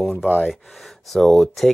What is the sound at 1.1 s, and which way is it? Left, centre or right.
Speech, centre.